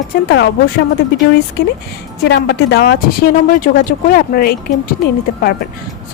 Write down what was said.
চাচ্ছেন তারা অবশ্যই আমাদের ভিডিওর স্ক্রিনে যে নাম্বারটি দেওয়া আছে সেই নম্বরে যোগাযোগ করে আপনারা এই ক্রিমটি নিয়ে নিতে পারবেন।